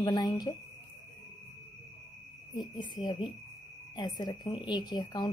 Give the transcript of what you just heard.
बनाएंगे। इसे अभी ऐसे रखेंगे, एक एक काउंट।